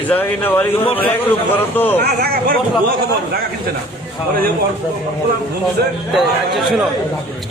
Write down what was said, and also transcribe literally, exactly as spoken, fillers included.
জায়গা কিনা বাড়ি ঘর মানে এক রুম করা তো। না, জায়গা পরে ভুয়া খবর, জায়গা কিনছে না। পরে যে ফোন দিছে। আচ্ছা শোনো।